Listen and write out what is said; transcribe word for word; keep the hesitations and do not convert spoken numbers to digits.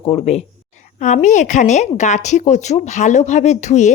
করবে। আমি এখানে গাঠি কচু ভালোভাবে ধুয়ে।